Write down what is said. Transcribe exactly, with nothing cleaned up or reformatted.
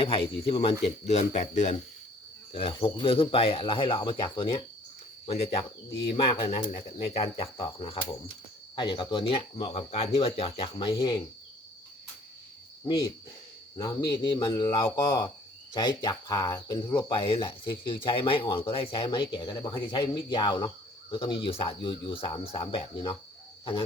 ไผ่ที่ประมาณเจ็ดเดือนแปดเดือน แต่หกเดือนขึ้นไปอ่ะเราให้เราเอามาจากตัวเนี้ย มันจะจักดีมากเลยนะในในการจักตอกนะครับผม ถ้าอย่างกับตัวเนี้ยเหมาะกับการที่ว่าจากจากไม้แห้ง มีด เนาะมีดนี่มันเราก็ใช้จักผ่าเป็นทั่วไปนี่แหละคือใช้ไม้อ่อนก็ได้ใช้ไม้แก่ก็ได้บางครั้งจะใช้มีดยาวเนาะมันก็มีอยู่สามอยู่อยู่สามสามแบบนี้เนาะถ้างั้น